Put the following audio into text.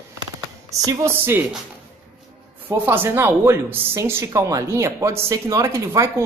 Se você for fazendo a olho, sem esticar uma linha, pode ser que na hora que ele vai